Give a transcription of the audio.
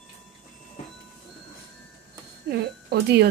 네, 어디요?